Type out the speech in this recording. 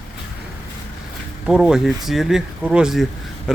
Пороги цілі, корозії.